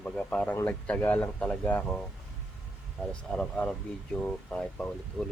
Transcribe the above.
Baga parang nagtiyaga lang talaga ako. Halos araw-araw video kahit paulit-ulit.